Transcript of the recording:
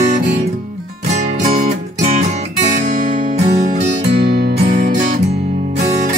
(no speech)